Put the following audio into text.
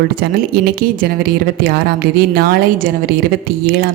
Channel. இன்றைக்கி ஜனவரி 26ஆம் தேதி, நாளை ஜனவரி 27ஆம்.